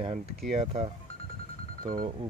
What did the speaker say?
Hunt किया था तो।